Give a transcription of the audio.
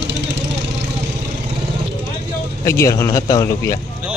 1157 રૂપિયા.